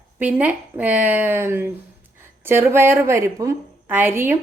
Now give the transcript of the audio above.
പിന്നെ ചെറുപയർ പരിപ്പും അരിയും.